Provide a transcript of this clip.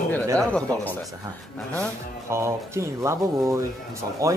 Beradi, xudo xohlasa. Ha. Xo'p, keyin лобовой, misol.